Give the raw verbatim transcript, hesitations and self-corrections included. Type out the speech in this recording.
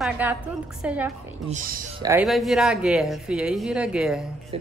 Pagar tudo que você já fez. Ixi, aí vai virar guerra, filho. Aí vira guerra. Você